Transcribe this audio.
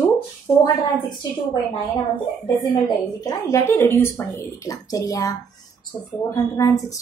462 by 9 வந்து டெசிமலில் எழுதிக்கலாம், இல்லாட்டி ரெடியூஸ் பண்ணி எழுதிக்கலாம். சரியா? ஸோ 460.